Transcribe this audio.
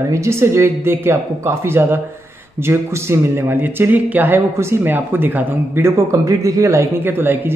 में, जिससे जो है देख के आपको काफ़ी ज़्यादा जो है खुशी मिलने वाली है। चलिए क्या है वो खुशी, मैं आपको दिखाता हूँ। वीडियो को कंप्लीट देखिएगा, लाइक नहीं किया तो लाइक कीजिए।